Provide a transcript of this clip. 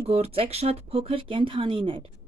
Գործեք շատ փոքր կենդանիներ։